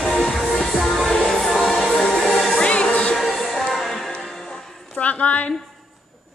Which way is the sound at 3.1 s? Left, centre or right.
Centre.